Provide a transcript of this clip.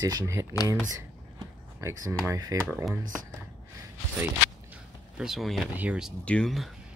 Hit games, like some of my favorite ones. So yeah, first one we have here is Doom.